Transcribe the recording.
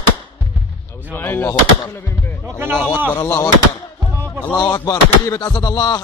الله أكبر، الله أكبر، الله أكبر، الله أكبر. كتيبة أسد الله.